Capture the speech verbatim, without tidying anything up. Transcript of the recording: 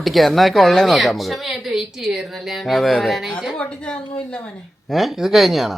പൊട്ടിക്കാം, എന്നൊക്കെ ഉള്ളേ നോക്കാം നമുക്ക്. അക്ഷമയായിട്ട് വെയിറ്റ് ചെയ്യുമായിരുന്നല്ലേ? അതെ അതെ. അത് പൊട്ടിച്ചൊന്നുമില്ല മോനെ. ഏ, ഇത് കഴിഞ്ഞാണോ?